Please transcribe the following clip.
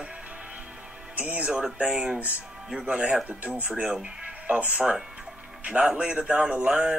These are the things you're going to have to do for them up front. Not later down the line.